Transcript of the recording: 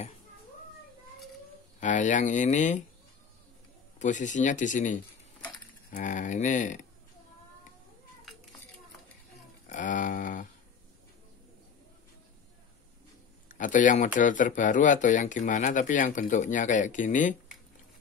Nah, yang ini posisinya di sini. Nah, ini atau yang model terbaru atau yang gimana, tapi yang bentuknya kayak gini.